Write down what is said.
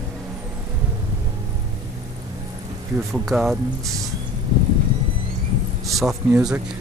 Beautiful gardens. Soft music.